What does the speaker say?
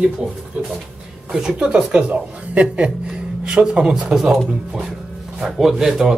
Не помню, кто там. Короче, кто-то сказал. Что там он сказал, блин, пофиг. Так, вот для этого.